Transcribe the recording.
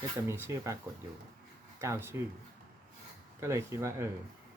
ก็จะมีชื่อปรากฏอยู่ 9 ชื่อ ก็เลยคิดว่าเออ